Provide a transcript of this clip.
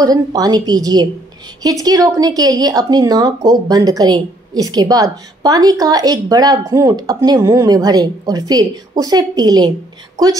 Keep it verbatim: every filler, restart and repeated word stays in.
पानी पीजिए। हिचकी रोकने के लिए अपनी नाक को बंद करें। इसके बाद पानी का एक बड़ा घूंट अपने मुंह में भरें और फिर उसे पी लें। कुछ।